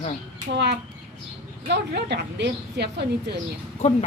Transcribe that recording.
เพราะว่า เราดังเด้เสียเฟอร์นิเจอร์เนี่ย คน